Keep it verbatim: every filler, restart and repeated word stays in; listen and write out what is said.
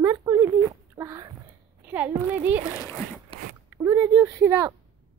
Mercoledì, cioè lunedì, lunedì uscirà.